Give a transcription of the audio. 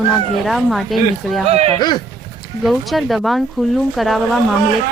ઘેરાવ માટે નીકળ્યા હતા. ગૌચર દબાણ ખુલ્લું કરાવવા મામલે.